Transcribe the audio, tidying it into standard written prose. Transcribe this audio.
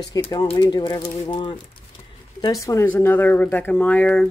Just keep going. We can do whatever we want. This one is another Rebecca Meyer.